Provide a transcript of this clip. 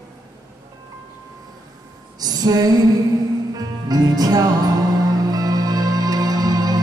随你跳。